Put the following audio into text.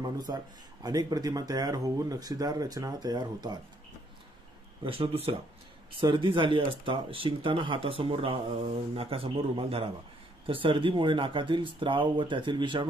क्रमानुसार अनेक प्रतिमा तयार होऊन नक्षीदार रचना तयार होतात. प्रश्न दुसरा, सर्दी झाली असता शिंकताना हातासमोर नाकासमोर रुमाल धरावा. तर सर्दीमुळे नाकातील स्राव व त्यातील विषाणू.